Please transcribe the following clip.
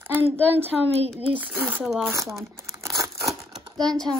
And don't tell me this is the last one. Don't tell